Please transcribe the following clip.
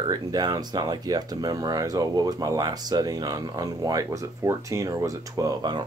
Written down. It's not like you have to memorize, oh, what was my last setting on white? Was it 14 or was it 12? I don't